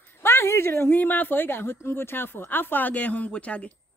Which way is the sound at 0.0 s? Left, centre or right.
Left.